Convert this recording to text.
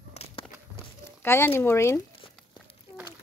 Kaya ni Maureen?